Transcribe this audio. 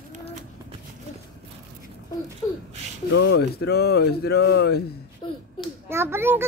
Terus, terus, terus. Nyamperin ke.